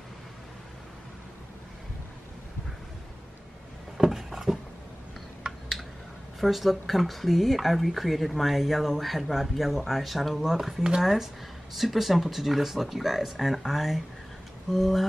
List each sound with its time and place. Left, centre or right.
4.0 s a sound: centre
5.4 s typing: centre
6.4 s speech: centre